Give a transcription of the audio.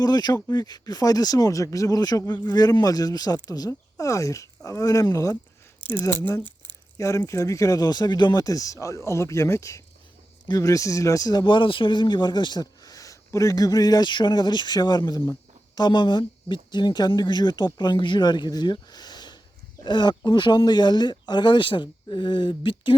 Burada çok büyük bir faydası mı olacak bize? Burada çok büyük bir verim mi alacağız bu saatten sonra? Hayır. Ama önemli olan bizlerden yarım kilo, bir kilo da olsa bir domates alıp yemek. Gübresiz, ilaçsız. Ha, bu arada söylediğim gibi arkadaşlar, buraya gübre, ilaç şu ana kadar hiçbir şey vermedim ben. Tamamen bitkinin kendi gücü ve toprağın gücüyle hareket ediyor. Aklıma şu anda geldi. Arkadaşlar, bitkinin